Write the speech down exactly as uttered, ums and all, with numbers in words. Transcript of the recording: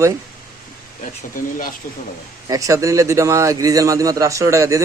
ভাই? একসাথে নিলে আটশো টাকা। একসাথে নিলে দুইটা মা গ্রিজেল মাদি মাত্র আটশো টাকা দিয়ে।